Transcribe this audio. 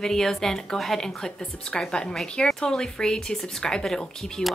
Videos, then go ahead and click the subscribe button right here. Totally free to subscribe, but it will keep you